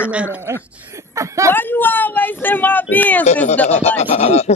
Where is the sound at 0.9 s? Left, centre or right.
Right.